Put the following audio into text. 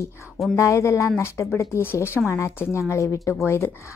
ഉണ്ടായതെല്ലാം നഷ്ടപ്പെടുത്തിയ ശേഷമാണ് അച്ഛൻ ഞങ്ങളെ വിട്ടുപോയത്.